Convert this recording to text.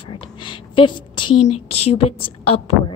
15 cubits upward.